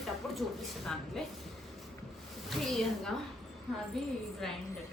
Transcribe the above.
అప్పుడు చూపిస్తానులే క్లియర్గా. అది గ్రైండర్.